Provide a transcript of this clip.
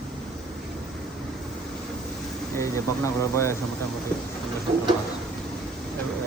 এই যে বকনাগুলোর বয়স মোটামুটি 16-17 মাস।